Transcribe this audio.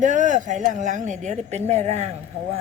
เด้อ ใครล้างๆ เนี่ย เดี๋ยวได้เป็นแม่ร้าง เขาว่า